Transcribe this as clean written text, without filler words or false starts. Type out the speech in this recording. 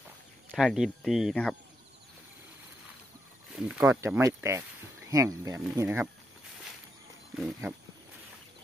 ถ้าดินดีนะครับ มันก็จะไม่แตกแห้งแบบนี้นะครับ นี่ครับ